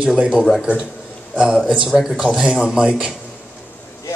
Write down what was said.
Label record. It's a record called Hang On Mike.